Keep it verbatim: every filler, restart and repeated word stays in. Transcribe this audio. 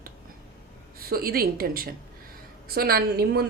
So ಇದು intention. So ನಾನು ನಿಮ್ಮ ಮುಂದೆ.